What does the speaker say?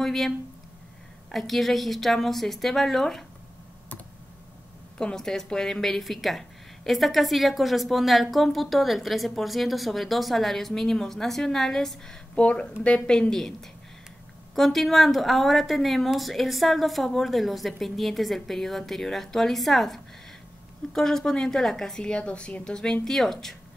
Muy bien, aquí registramos este valor, como ustedes pueden verificar. Esta casilla corresponde al cómputo del 13% sobre dos salarios mínimos nacionales por dependiente. Continuando, ahora tenemos el saldo a favor de los dependientes del periodo anterior actualizado, correspondiente a la casilla 228.